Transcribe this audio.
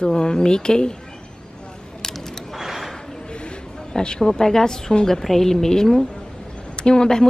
Do Mickey. Acho que eu vou pegar a sunga pra ele mesmo. E uma bermuda.